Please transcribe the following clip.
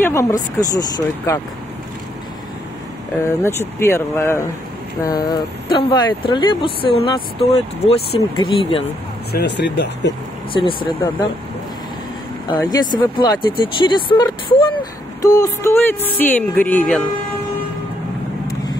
Я вам расскажу, что и как. Значит, первое. Трамваи и троллейбусы у нас стоят 8 гривен. Сегодня среда. Сегодня среда, да? Если вы платите через смартфон, то стоит 7 гривен.